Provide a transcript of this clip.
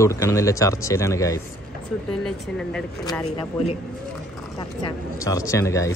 കൊടുക്കണമെന്നില്ല ചർച്ചയിലാണ് ഗായ്സ്. സുട്ടുവിന്റെ അച്ഛൻ എന്തെടുക്കണ്ട അറിയില്ല പോലെ ചർച്ചയാണ് ഗായ്സ്.